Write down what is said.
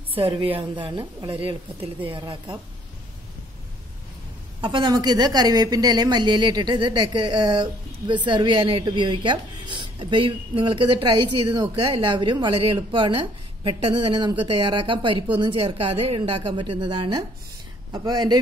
Serve ചെയ്യാവുന്നതാണ്. വളരെ എളുപ്പത്തിൽ തയ്യാറാക്കാം. അപ്പോൾ നമുക്കിത് കറിവേപ്പിന്റെ ഇലയും മല്ലിയിലയും ഇട്ടിട്ട് ഇത് സെർവ് ചെയ്യാനായിട്ട് ഉപയോഗിക്കാം. അപ്പോൾ നിങ്ങൾക്കിത് ട്രൈ ചെയ്ത് നോക്കുക എല്ലാവരും. വളരെ എളുപ്പമാണ്, പെട്ടെന്ന് തന്നെ നമുക്ക് തയ്യാറാക്കാം. പരിപ്പൊന്നും ചേർക്കാതെ ഉണ്ടാക്കാൻ പറ്റുന്നതാണ്. അപ്പോൾ എന്റെ